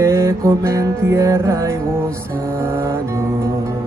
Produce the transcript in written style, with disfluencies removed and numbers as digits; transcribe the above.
Comen tierra y gusano.